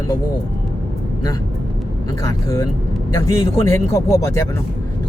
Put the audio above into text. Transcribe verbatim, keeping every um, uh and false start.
บ่โว นะ มันขาดเขิน อย่างที่ทุกคนเห็นครอบครัวบ่อแจ๊บอะเนาะทุก